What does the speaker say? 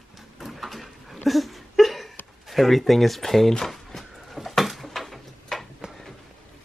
Everything is pain.